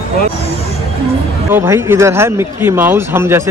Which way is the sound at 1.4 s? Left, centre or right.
Centre.